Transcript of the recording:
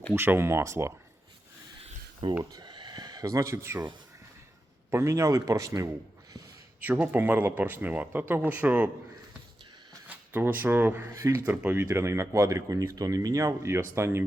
Кушав масло. Вот. Значить, що? Поміняли поршневу. Чого померла поршнева? Та того, що фільтр повітряний на квадрику ніхто не міняв, і останнім.